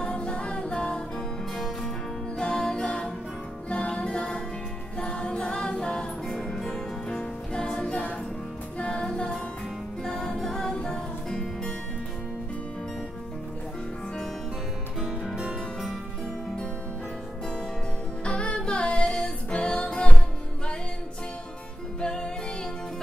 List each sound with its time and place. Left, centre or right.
0.0 s music: centre
2.3 s music: centre
15.0 s music: centre
18.2 s music: left
22.0 s music: centre